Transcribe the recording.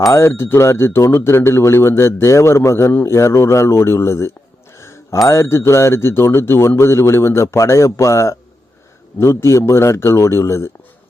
1992இல் வெளிவந்த தேவர் மகன் 200 நாள் ஓடியுள்ளது. 1999இல் வெளிவந்த படையப்பா 180 நாட்கள் ஓடியுள்ளது.